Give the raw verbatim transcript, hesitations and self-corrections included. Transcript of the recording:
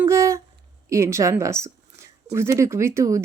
உங்க என்றான் வாசு. உதடு குவித்து.